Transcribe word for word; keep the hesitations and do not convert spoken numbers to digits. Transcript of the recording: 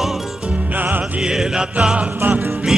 Nadie la tapa.